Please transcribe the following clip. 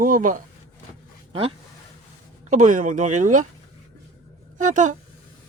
Ba? Ha? Kabuli na magduman kay Lula? Ata.